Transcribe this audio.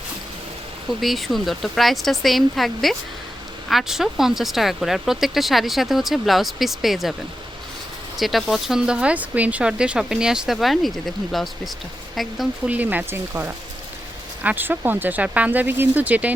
খুবই সুন্দর। তো প্রাইসটা সেম থাকবে 850 টাকা করে। আর প্রত্যেকটা শাড়ির সাথে হচ্ছে ব্লাউজ পিস পেয়ে যাবেন। যেটা পছন্দ হয় স্ক্রিনশট দিয়ে শপে নিয়ে আসতে পারেন। এই যে দেখুন ব্লাউজ পিসটা একদম ফুললি ম্যাচিং করা, 850। আর পাঞ্জাবি কিন্তু যেটাই